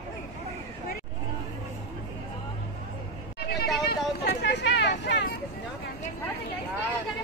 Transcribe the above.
Down, down.